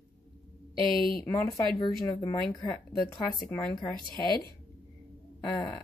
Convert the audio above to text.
A modified version of the classic Minecraft head.